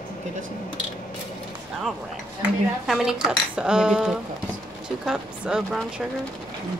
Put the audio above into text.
Okay, that's enough. All right. How many cups of? Maybe 2 cups. 2 cups of brown sugar?